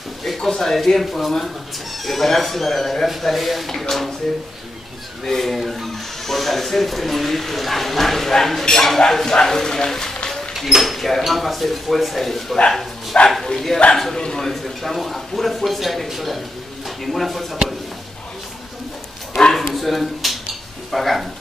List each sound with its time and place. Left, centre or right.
0.2 s speech: centre
5.2 s speech: centre
10.5 s speech: centre
14.2 s speech: centre
14.5 s speech: centre
19.3 s bow-wow: centre
19.7 s a sound: centre
20.9 s speech: centre